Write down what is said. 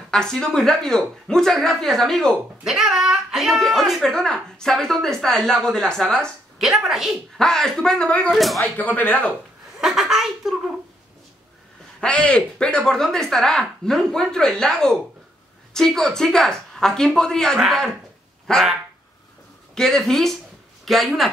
Ha sido muy rápido. Muchas gracias, amigo. De nada. Adiós. Oye, perdona, ¿sabes dónde está el lago de las hadas? Queda por allí. Ah, estupendo, me voy corriendo. Ay, qué golpe me he dado. ¡Eh! ¿Pero por dónde estará? No encuentro el lago. Chicos, chicas, ¿a quién podría ayudar? ¿Ah? ¿Qué decís? Que hay una